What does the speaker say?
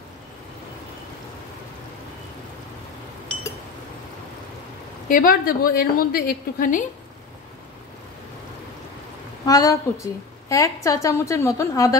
এবার দেব এর মধ্যে একটুখানি আদা কুচি, 1 চা চামচের মতন আদা।